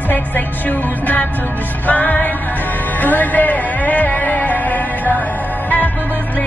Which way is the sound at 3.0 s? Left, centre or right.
Left.